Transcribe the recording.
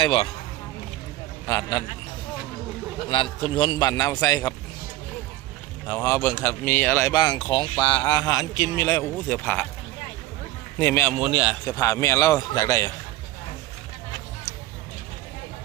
บ่ ตลาดนัด ตลาดชุมชนบ้านน้ำไส้ครับ เอาเบิ่งครับมีอะไรบ้างของป่าอาหารกินมีอะไรโอ้โหเสื้อผ้า นี่แม่มูเนี่ยเสื้อผ้าแม่เราอยากได้อะ